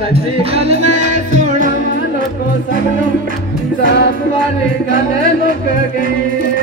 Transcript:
सच्ची गल मैं सुनावां लोको सब नूं, इंसाफ वाली गल मुक गई।